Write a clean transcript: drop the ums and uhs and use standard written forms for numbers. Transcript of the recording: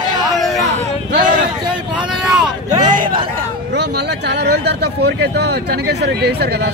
Bro మళ్ళీ చాలా రోజుల తర్వాత 4K తో చెన్నకేశ్వర చేశారు కదా.